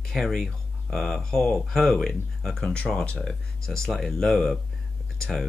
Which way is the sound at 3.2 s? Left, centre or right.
Centre.